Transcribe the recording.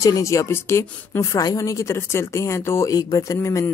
चलें जी, अब इसके फ्राई होने की तरफ चलते हैं। तो एक बर्तन में मैंने